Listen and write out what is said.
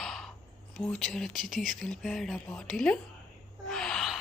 Butcher వచ్చి తీసుకెళ్ళిపోయాడు ఆ bottle.